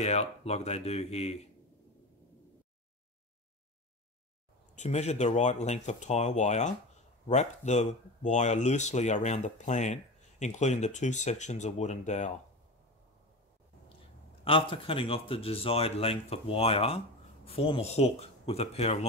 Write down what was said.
Out like they do here. To measure the right length of tie wire, wrap the wire loosely around the plant, including the two sections of wooden dowel. After cutting off the desired length of wire, form a hook with a pair of